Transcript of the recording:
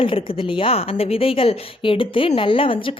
இருக்குது இல்லையா, அந்த விதைகள் எடுத்து நல்லா வந்துட்டு.